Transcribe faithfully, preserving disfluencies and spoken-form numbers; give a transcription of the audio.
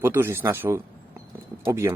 Потужність нашого об'єм.